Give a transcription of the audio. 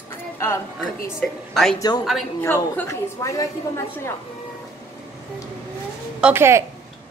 Cookies. I don't I mean, know. Cookies. Why do I keep on messing up? Okay.